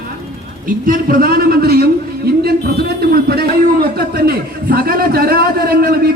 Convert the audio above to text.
Indian പ്രധാനമന്ത്രിയും Indian പ്രസിഡന്റും ഉൾപ്പെടെ ഒക്കെ തന്നെ സകല ചരാചരങ്ങളും ഈ